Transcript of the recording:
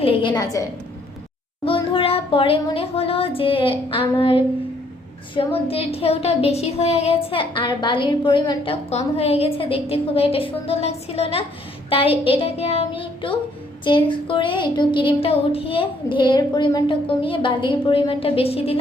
লেগে না যায়। বন্ধুরা, পরে মনে হলো যে আমার সমুদ্রের ঢেউটা বেশি হয়ে গেছে আর বালির পরিমাণটা কম হয়ে গেছে, দেখতে খুব একটা সুন্দর লাগছিল না। তাই এটাকে আমি একটু চেঞ্জ করে একটু ক্রিমটা উঠিয়ে ঢেউয়ের পরিমাণটা কমিয়ে বালির পরিমাণটা বেশি দিলাম।